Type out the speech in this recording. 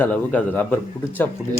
அளவுக்கு அது ரப்பர் பிடிச்சா பிடிச்சி.